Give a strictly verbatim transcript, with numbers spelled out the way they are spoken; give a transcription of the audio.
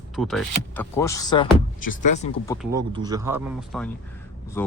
Тут також все чистесенько, потолок в дуже гарному стані.